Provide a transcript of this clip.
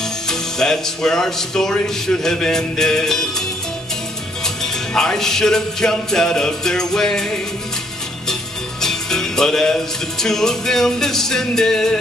That's where our story should have ended. I should have jumped out of their way. But as the two of them descended,